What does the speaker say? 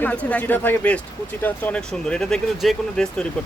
কিন্তু কুচিটা থাকে বেস্ট, কুচিটা হচ্ছে অনেক সুন্দর। এটাতে কিন্তু যে কোনো ড্রেস তৈরি করতে।